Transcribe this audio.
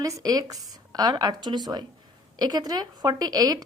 X আর 48 Y. এক্ষেত্রে 48।